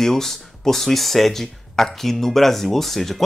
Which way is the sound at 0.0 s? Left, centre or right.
Centre.